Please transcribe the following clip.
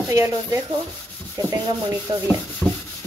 Ya los dejo. Que tengan bonito día.